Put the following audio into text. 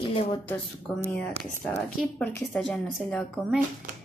Y le botó su comida que estaba aquí porque esta ya no se la va a comer.